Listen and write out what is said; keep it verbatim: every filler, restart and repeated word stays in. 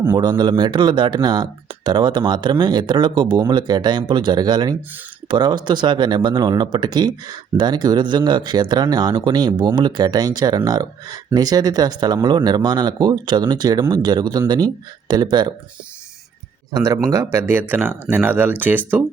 మూడు వందల మీటర్లు దాటిన తర్వాత మాత్రమే ఇతరులకు భూముల కేటాయింపులు జరగాలని పురావస్తు శాఖ నిబంధనలు ఉన్నప్పటికీ దానికి విరుద్ధంగా క్షేత్రాన్ని ఆనుకుని భూములు కేటాయించారన్నారు. నిషేధిత స్థలంలో నిర్మాణాలకు చదును చేయడం జరుగుతుందని తెలిపారు. ఈ సందర్భంగా పెద్ద ఎత్తున నినాదాలు చేస్తూ.